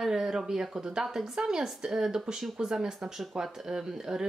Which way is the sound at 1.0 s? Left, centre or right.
Centre.